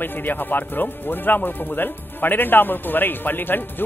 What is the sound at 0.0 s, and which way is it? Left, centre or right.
Speech, left.